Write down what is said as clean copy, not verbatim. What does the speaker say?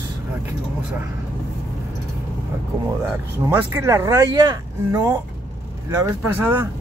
Aquí vamos a acomodar. Nomás que la raya no, la vez pasada.